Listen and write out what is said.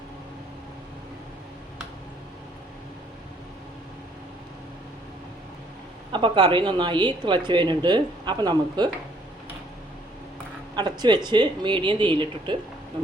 അപ്പോൾ കറി നന്നായി തിളച്ച് വരുന്നുണ്ട്. അപ്പോൾ നമുക്ക് അടച്ച് വെച്ച് മീഡിയം തീയിലിട്ടിട്ട്.